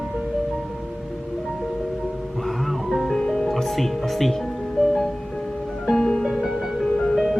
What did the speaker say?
ว้าว เอาสิ เอาสิ